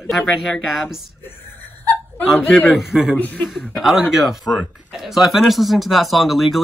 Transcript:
I have red hair, Gabs. I'm keeping it. I don't give a frick. So I finished listening to that song illegally.